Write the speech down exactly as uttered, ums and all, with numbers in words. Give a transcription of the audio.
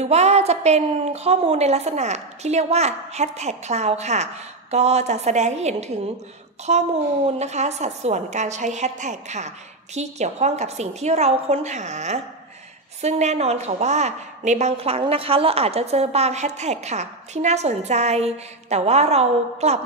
รือว่าจะเป็นข้อมูลในลักษณะที่เรียกว่า Hashtag Cloud ค่ะ ก็จะแสดงให้เห็นถึงข้อมูลนะคะ สัดส่วนการใช้ Hashtag ค่ะ ที่เกี่ยวข้องกับสิ่งที่เราค้นหา ซึ่งแน่นอนค่ะว่าในบางครั้งนะคะ เราอาจจะเจอบาง Hashtag ค่ะ ที่น่าสนใจ แต่ว่าเรากลับ